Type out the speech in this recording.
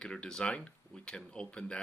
Design. We can open that.